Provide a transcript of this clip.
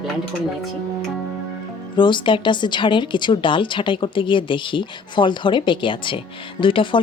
Blend করে নিয়েছি। রোজ cactus ঝাড়ের কিছু ডাল ছাঁটাই করতে গিয়ে দেখি ফল ধরে পেকে আছে। দুইটা ফল।